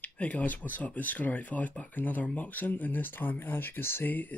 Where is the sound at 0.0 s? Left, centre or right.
Left.